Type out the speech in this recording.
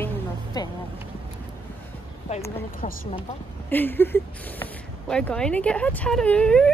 Being a fan. But we're gonna cross, remember? We're going to get her tattoo.